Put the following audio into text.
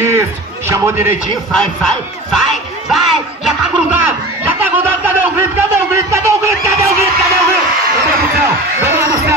Isso, chamou direitinho, sai, sai, sai, sai, já tá grudado, cadê o grito, cadê o grito, cadê o grito, cadê o grito, cadê o grito? Meu Deus do céu, meu Deus do céu.